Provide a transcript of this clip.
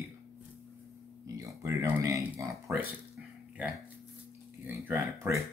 You're gonna put it on there and you're gonna press it, okay? You ain't trying to press.